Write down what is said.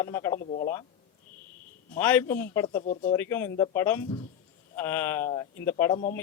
கடந்து போகலாம். மாயபொம்மை படத்தை பொறுத்த வரைக்கும் இந்த படமும்.